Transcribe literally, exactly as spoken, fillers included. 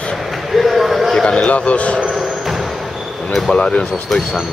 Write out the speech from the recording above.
Και έκανε λάθος. Ενώ οι Μπαλαρίνοες αστόχησαν.